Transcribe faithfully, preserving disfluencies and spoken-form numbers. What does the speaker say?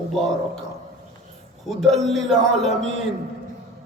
মুবারাকা হুদাল্লিল আলামিন।